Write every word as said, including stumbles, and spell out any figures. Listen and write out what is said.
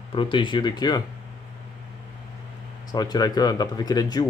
Protegido aqui, ó. Só tirar aqui, ó, dá pra ver que ele é de